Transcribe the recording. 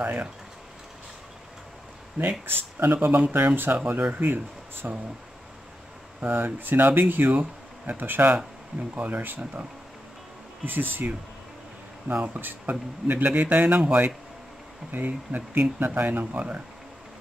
Tayo. Next, ano pa bang term sa color wheel? So, pag sinabing hue, ito siya, yung colors na to. This is hue. Now, pag naglagay tayo ng white, okay, nagtint na tayo ng color.